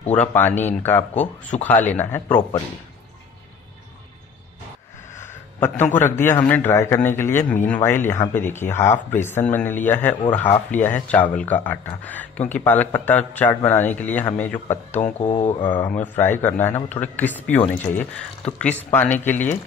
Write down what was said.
पूरा पानी इनका आपको सुखा लेना है प्रॉपरली। पत्तों को रख दिया हमने ड्राई करने के लिए। मीनवाइल यहाँ पे देखिए हाफ बेसन मैंने लिया है और हाफ लिया है चावल का आटा, क्योंकि पालक पत्ता चाट बनाने के लिए हमें जो पत्तों को हमें फ्राई करना है ना वो थोड़े क्रिस्पी होने चाहिए। तो क्रिस्प पाने के लिए